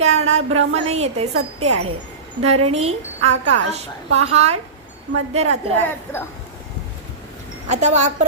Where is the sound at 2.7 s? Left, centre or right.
Right.